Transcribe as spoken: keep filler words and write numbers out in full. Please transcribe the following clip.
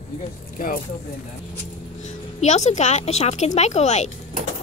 Go. We also got a Shopkins Microlight.